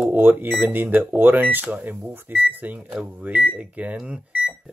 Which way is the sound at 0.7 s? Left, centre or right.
Right.